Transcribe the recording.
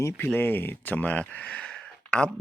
พี่เล่จะมา อัป